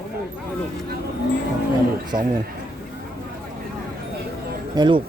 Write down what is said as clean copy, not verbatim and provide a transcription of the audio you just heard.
แม่ลูก 20,000 แม่ลูก